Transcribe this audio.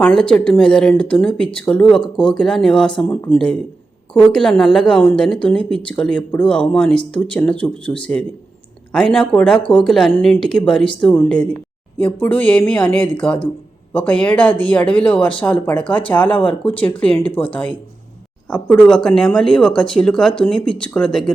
పండ్ల చెట్టు మీద రెండు తుని పిచ్చుకలు, ఒక కోకిల నివాసముంటుండేవి. కోకిల నల్లగా ఉందని తుని పిచ్చుకలు ఎప్పుడూ అవమానిస్తూ చిన్నచూపు చూసేవి. అయినా కూడా కోకిల అన్నింటికీ భరిస్తూ ఉండేది. ఎప్పుడూ ఏమీ అనేది కాదు. ఒక ఏడాది అడవిలో వర్షాలు పడక చాలా వరకు చెట్లు ఎండిపోతాయి. అప్పుడు ఒక నెమలి, ఒక చిలుక తుని పిచ్చుకల దగ్గర.